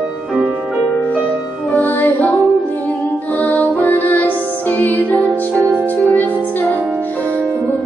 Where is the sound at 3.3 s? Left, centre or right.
Centre.